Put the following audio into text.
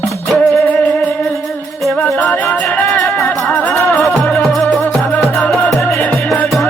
એવા તારી. ચાલો ચાલો.